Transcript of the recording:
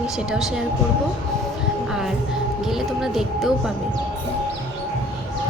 সেটাও শেয়ার করব, আর গেলে তোমরা দেখতেও পাবে।